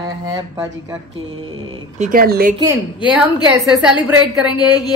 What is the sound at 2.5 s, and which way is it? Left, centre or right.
Speech, centre.